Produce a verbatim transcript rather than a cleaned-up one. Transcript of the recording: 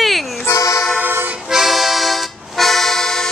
Things.